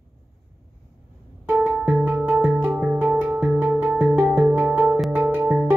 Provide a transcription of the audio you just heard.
(no speech)